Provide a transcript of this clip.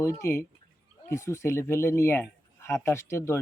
হইতে কিছু ছেলেপেলে নিয়ে 27 10।